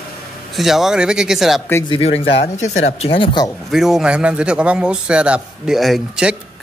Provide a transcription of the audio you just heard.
Xin chào các bác đến với kênh xe đạp, kênh review đánh giá những chiếc xe đạp chính hãng nhập khẩu. Video ngày hôm nay giới thiệu các bác mẫu xe đạp địa hình Trek.